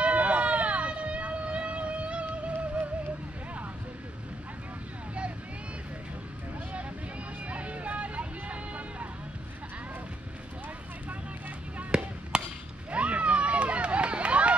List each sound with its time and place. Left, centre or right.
0.0 s vehicle: right
7.4 s music: right
11.9 s chop: centre
12.9 s run: right